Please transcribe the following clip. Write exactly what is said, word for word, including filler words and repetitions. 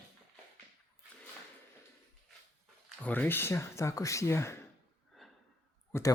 Горище також є.